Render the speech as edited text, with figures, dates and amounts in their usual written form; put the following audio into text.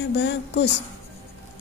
Bagus.